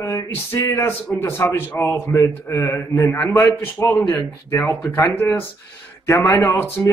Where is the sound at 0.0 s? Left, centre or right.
Left.